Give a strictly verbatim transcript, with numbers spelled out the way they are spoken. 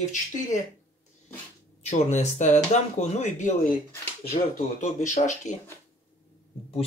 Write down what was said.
эф четыре. Черные ставят дамку, ну и белые жертвуют обе шашки. Пусть.